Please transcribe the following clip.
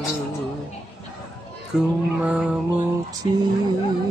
Ku memuji.